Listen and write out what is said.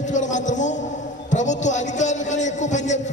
మాత్రము ప్రభుత్వ అధికారుల కన్నా ఎక్కువ పనిచేస్తున్నారు.